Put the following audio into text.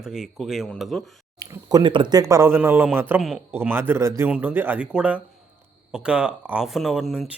ఎక్కువగా ఏమి ఉండదు. కొన్ని ప్రత్యేక పర్వదినాల్లో మాత్రం ఒక మాదిరి రద్దీ ఉంటుంది. అది కూడా ఒక half an hour నుంచి.